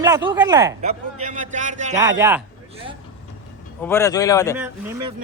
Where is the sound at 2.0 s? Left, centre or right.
Centre.